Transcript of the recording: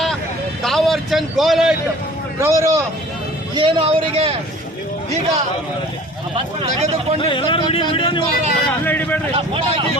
ತಾವರ್ ಚಂದ್ ಗೆಹ್ಲೋಟ್ ರವರು ಏನು ಅವರಿಗೆ ಈಗ ತೆಗೆದುಕೊಂಡಿರ್ತಕ್ಕಂಥ ನಿರ್ಧಾರ.